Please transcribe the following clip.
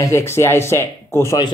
Seksiä se, kun se.